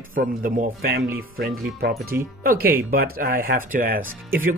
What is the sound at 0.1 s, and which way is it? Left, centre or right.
Speech, right.